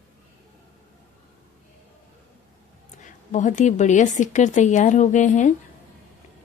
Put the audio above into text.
बहुत ही बढ़िया सिककर तैयार हो गए हैं।